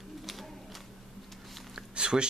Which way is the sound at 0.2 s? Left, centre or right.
Centre.